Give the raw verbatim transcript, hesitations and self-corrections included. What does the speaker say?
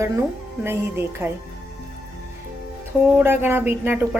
નહીં દેખાય. થોડા ઘણા બીટના ટુકડા.